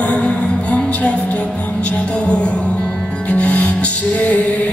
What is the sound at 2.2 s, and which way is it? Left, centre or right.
Music, left.